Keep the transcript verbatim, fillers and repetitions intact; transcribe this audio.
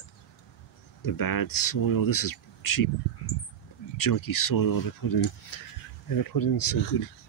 the bad soil. This is cheap, junky soil that I put in, and I put in some good.